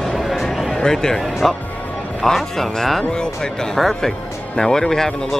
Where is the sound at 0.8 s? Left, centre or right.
Centre.